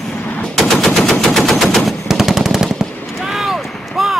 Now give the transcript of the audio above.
Down!